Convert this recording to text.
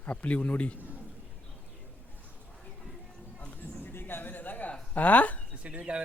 आपली उनोडी. हा.